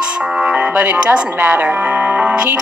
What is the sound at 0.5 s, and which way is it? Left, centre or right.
A woman's voice, right.